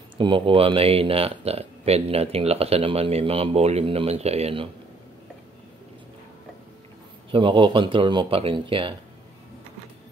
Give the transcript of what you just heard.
Kumukuha mahina, pwede nating lakasan naman, may mga volume naman siya, ayan, no? So makokontrol mo pa rin siya.